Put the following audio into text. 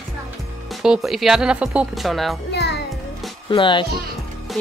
If you had enough of Paw Patrol now? No. No. Yeah.